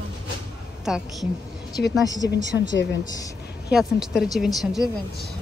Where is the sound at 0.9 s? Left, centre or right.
Centre.